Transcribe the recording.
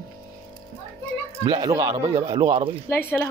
لا، لغة عربية بقى، لغة عربية. ليس له.